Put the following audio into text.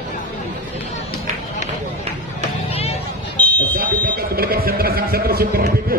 Saat dipakai kembali konsentrasi sang center super Pipo.